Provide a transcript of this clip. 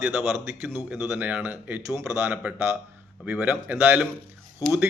വർദ്ധിക്കുന്നു എന്ന് തന്നെയാണ് ഏറ്റവും പ്രധാനപ്പെട്ട വിവരം. എന്തായാലും ഹൂതി.